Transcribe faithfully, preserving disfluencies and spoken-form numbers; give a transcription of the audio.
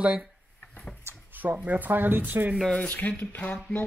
Så, men jeg trænger lige til en, øh, jeg skal hente en pakke nu.